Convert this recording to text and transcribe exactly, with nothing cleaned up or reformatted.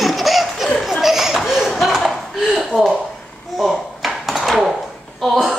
Oh, oh, oh, oh.